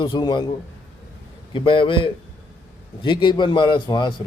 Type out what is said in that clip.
શું માંગુ કે ભાઈ, હવે જે કંઈ પણ મારા શ્વાસ.